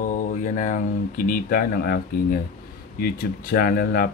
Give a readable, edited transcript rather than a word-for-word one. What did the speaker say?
Yan ang kinita ng aking YouTube channel.